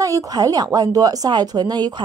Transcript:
那一款2万多，小海豚那一款。